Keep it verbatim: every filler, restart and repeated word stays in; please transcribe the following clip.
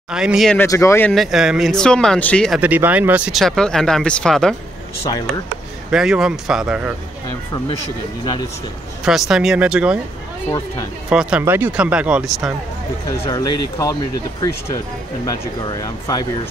I'm here in Medjugorje in, um, in Surmanci at the Divine Mercy Chapel, and I'm with Father Seiler. Where are you from, Father? I'm from Michigan, United States. First time here in Medjugorje? Fourth time. Fourth time. Why do you come back all this time? Because Our Lady called me to the priesthood in Medjugorje. I'm five years